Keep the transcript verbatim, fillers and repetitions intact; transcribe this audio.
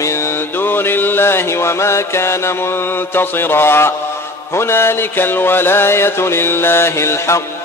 من دون الله وما كان منتصرا. هنالك الولاية لله الحق.